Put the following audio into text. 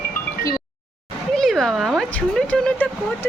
কি ইলি বাবা, আমার ছুনু ছুনুটা কত।